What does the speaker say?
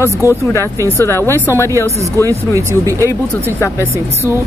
Just go through that thing so that when somebody else is going through it, you'll be able to teach that person too.